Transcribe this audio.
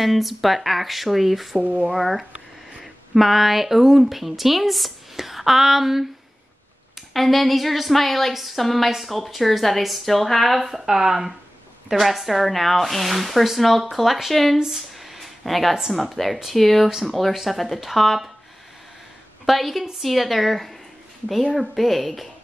But actually for my own paintings. And then these are just my, like, some of my sculptures that I still have. The rest are now in personal collections. And I got some up there too, some older stuff at the top. But you can see that they are big.